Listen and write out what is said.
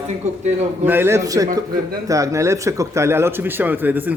Ten koktajl Najlepsze, tak, najlepsze koktajle, ale oczywiście mamy tutaj.